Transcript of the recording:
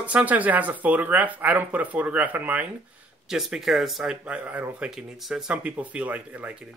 Sometimes it has a photograph. I don't put a photograph on mine just because I don't think it needs it. Some people feel like it.